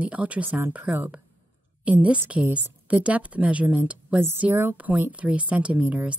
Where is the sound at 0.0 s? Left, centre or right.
Centre.